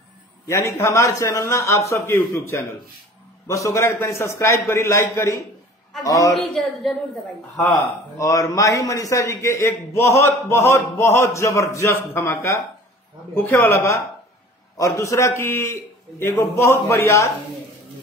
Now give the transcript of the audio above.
यानी कि हमार चैनल ना, आप सबके यूट्यूब चैनल, बस ओकरा के तनी सब्सक्राइब करी, लाइक करी और जरूर दबाई। हाँ, और माही मनीषा जी के एक बहुत बहुत बहुत जबरदस्त धमाका होखे वाला बा। और दूसरा की एगो बहुत बरियार।